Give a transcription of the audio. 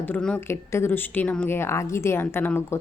ಆದ್ರೂ ಕೆಟ್ಟ ದೃಷ್ಟಿ ನಮಗೆ ಆಗಿದೆ ಅಂತ ನಮಗೆ.